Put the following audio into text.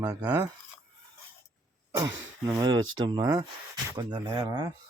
இந்த மாதிரி வச்சிட்டோம்னா கொஞ்சம் நேரம்.